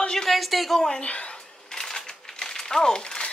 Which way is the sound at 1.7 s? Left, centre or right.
Centre.